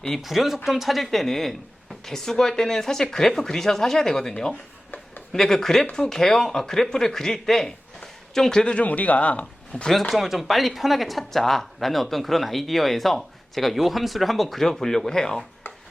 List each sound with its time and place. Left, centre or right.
0.2 s speech: centre
8.6 s a man's voice: left
9.9 s speech: centre